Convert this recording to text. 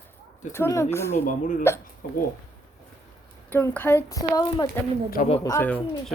됐습니다. 이걸로 마무리를 하고 전 칼 트라우마 때문에 너무 잡아보세요. 아픕니다.